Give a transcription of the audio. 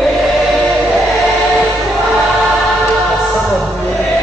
For some of you,